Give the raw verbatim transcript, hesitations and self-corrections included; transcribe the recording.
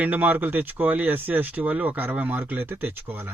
రెండు మార్కులు తెచ్చుకోవాలి. ఎస్సీ, ఎస్టీ వాళ్ళు ఒక అరవై మార్కులు అయితే తెచ్చుకోవాలి.